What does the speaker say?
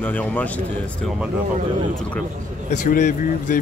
Dernier hommage, c'était normal de la part de tout le club. Est-ce que vous avez vu